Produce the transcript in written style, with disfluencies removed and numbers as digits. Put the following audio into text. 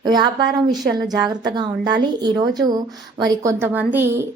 వ్యాపారం విషయంలో జాగ్రత్తగా ఉండాలి. ఈరోజు మరి కొంతమంది